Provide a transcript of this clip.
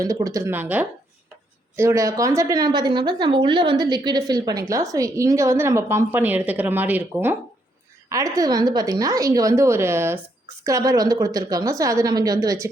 வந்து கொடுத்துருந்தாங்க. இதோட கான்செப்ட் என்னென்னு பார்த்தீங்கன்னா, நம்ம உள்ளே வந்து லிக்விடை ஃபில் பண்ணிக்கலாம். ஸோ இங்கே வந்து நம்ம பம்ப் பண்ணி எடுத்துக்கிற மாதிரி இருக்கும். அடுத்தது வந்து பார்த்திங்கன்னா, இங்கே வந்து ஒரு ஸ்க்ரப்பர் வந்து கொடுத்துருக்காங்க. ஸோ அது நம்ம இங்கே வந்து வச்சு.